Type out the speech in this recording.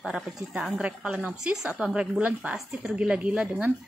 Para pecinta anggrek Phalaenopsis atau anggrek bulan pasti tergila-gila dengan